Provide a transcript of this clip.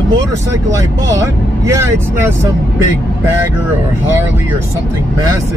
The motorcycle I bought, yeah, it's not some big bagger or Harley or something massive.